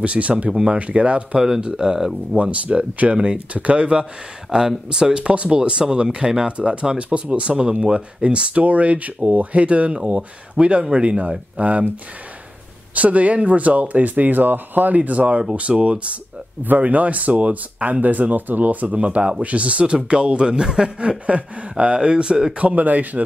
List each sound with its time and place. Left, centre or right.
0.0 s speech: right
0.5 s speech: centre
0.7 s speech: right
1.4 s speech: centre
2.3 s speech: right
4.5 s speech: centre; by 11.9 s right
12.9 s speech: right; by 20.9 s centre
21.3 s speech: right